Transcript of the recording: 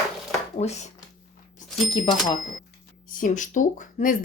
Ось стільки багато. 7 штук. Не.